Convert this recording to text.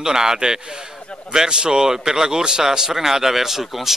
Abbandonate per la corsa sfrenata verso il consumo.